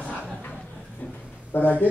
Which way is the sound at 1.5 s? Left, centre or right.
Left.